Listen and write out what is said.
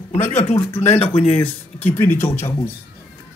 Unajua tunaenda kwenye kipindi cha uchaguzi.